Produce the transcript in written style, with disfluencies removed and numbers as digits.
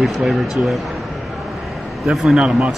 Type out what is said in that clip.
Flavor to it. Definitely not a